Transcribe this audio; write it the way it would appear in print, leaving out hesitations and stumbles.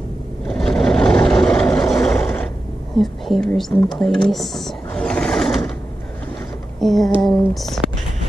I have pavers in place. And